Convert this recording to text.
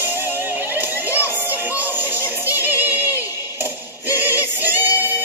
Если хочешь идти, иди.